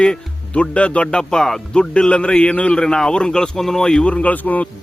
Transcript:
ದುಡ್ಡ ದೊಡ್ಡಪ್ಪ, ದುಡ್ಡಿಲ್ಲ ಅಂದ್ರೆ ಏನೂ ಇಲ್ರಿ. ನಾ ಅವ್ರನ್ನ ಗಳಿಸ್ಕೊಂಡ್ನು ಇವ್ರನ್ನ ಗಳಿಸ್ಕೊಂಡು.